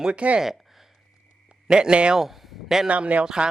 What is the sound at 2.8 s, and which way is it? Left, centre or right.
Speech, right.